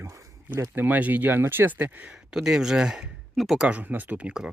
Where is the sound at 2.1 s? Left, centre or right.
Centre.